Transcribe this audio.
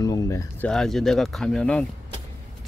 먹네. 자, 이제 내가 가면은.